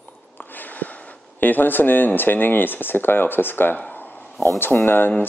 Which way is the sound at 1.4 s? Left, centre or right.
Left.